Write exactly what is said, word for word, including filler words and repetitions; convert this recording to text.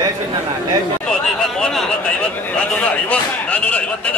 ಹದಿನೈದು, ಇಪ್ಪತ್ತು, ಮೂವತ್ತು, ನಲವತ್ತು, ಐವತ್ತು, ನಾನ್ನೂರ ಐವತ್ತು, ನಾನ್ನೂರ ಐವತ್ತೈದು.